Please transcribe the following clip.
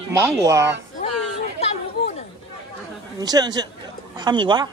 芒果啊。我以为是大萝卜呢。你这哈密瓜。